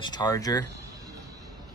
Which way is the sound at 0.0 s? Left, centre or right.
Centre.